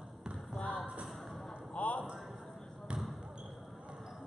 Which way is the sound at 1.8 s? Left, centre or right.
Left.